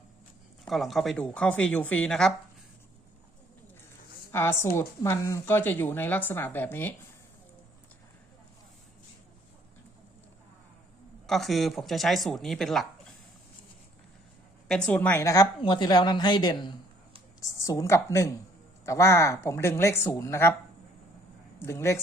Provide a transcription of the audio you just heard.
ก็ลองเข้าไปดูเข้าฟรีอยู่ฟรีนะครับ สูตรมันก็จะอยู่ในลักษณะแบบนี้ ก็คือผมจะใช้สูตรนี้เป็นหลัก เป็นสูตรใหม่นะครับงวดที่แล้วนั้นให้เด่น 0 กับ 1 แต่ว่าผมดึงเลข 0 นะครับ ดึงเลข